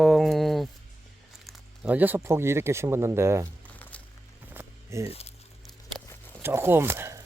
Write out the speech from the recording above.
6포기 이렇게 심었는데 조금.